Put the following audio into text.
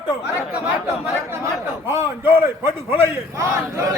மறக்க மாட்டோம், மறக்க மாட்டோம். மாஞ்சோலை படுகொலையை.